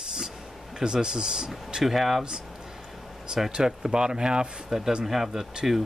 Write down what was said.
Because this is two halves. So I took the bottom half that doesn't have the two